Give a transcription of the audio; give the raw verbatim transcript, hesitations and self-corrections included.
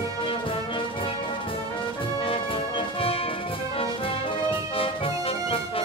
(no speech)